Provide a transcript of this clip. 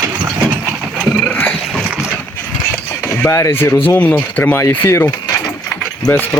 В березі розумно, тримає фіру. Без